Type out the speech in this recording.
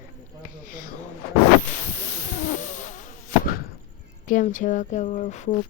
કેમ છે વાક્ય ફૂક?